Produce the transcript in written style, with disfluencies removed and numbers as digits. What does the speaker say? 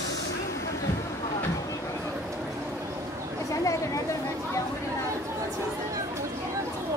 现在在那儿等。